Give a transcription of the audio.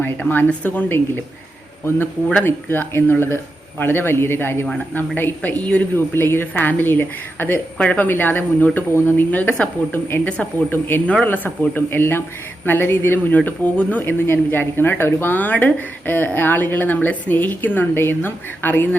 മനസ്സുകൊണ്ടെങ്കിലും ഒന്ന് കൂടെ നിൽക്കുക എന്നുള്ളത് വളരെ വലിയൊരു കാര്യമാണ്. നമ്മുടെ ഇപ്പം ഈ ഒരു ഗ്രൂപ്പിലെ, ഈ ഒരു ഫാമിലിയിൽ അത് കുഴപ്പമില്ലാതെ മുന്നോട്ട് പോകുന്നു. നിങ്ങളുടെ സപ്പോർട്ടും എന്റെ സപ്പോർട്ടും എന്നോടുള്ള സപ്പോർട്ടും എല്ലാം നല്ല രീതിയിൽ മുന്നോട്ട് പോകുന്നു എന്ന് ഞാൻ വിചാരിക്കണം കേട്ടോ. ഒരുപാട് ആളുകൾ നമ്മളെ സ്നേഹിക്കുന്നുണ്ട് എന്നും അറിയുന്നുണ്ട്.